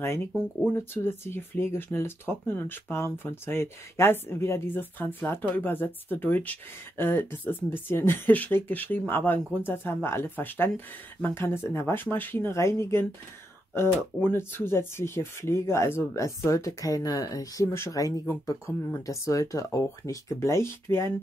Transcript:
Reinigung ohne zusätzliche Pflege, schnelles Trocknen und Sparen von Zeit. Ja, ist wieder dieses Translator übersetzte Deutsch. Das ist ein bisschen schräg geschrieben, aber im Grundsatz haben wir alle verstanden. Man kann es in der Waschmaschine reinigen, ohne zusätzliche Pflege. Also es sollte keine chemische Reinigung bekommen und das sollte auch nicht gebleicht werden.